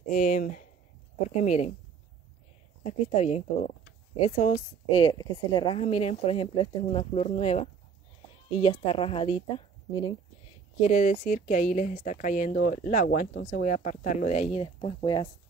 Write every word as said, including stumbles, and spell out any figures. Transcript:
Eh, porque miren, aquí está bien todo. Esos eh, que se le rajan, miren, por ejemplo, esta es una flor nueva y ya está rajadita, miren. Quiere decir que ahí les está cayendo el agua, entonces voy a apartarlo de ahí. Después voy a